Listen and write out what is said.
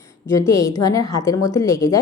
যদি এই ধরনের হাতের মধ্যে লেগে যায়।